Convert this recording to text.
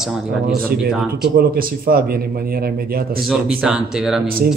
Siamo a livelli No, ma lo si vede, tutto esorbitanti. quello che si fa avviene in maniera immediata, Esorbitante veramente.